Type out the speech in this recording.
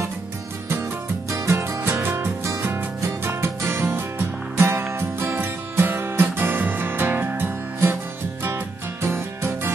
(no speech)